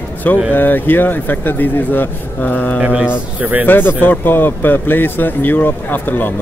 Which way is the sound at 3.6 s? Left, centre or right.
Left.